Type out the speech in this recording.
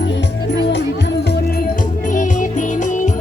ร่วมทำบุญทุกปีปีนี้